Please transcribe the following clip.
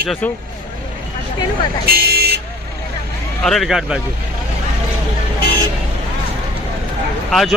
જશું અરણઘાટ બાજુ. આ જો.